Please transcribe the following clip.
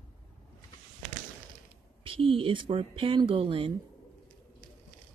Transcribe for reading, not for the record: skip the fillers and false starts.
P is for pangolin.